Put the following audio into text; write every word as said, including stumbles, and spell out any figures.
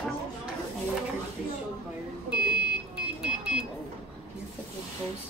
Electricity. You're the ghost.